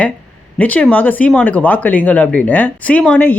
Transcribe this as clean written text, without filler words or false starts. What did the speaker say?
நிச்சயமாக சீமானுக்கு வாக்களியுங்கள் அப்படின்னு சீமானே.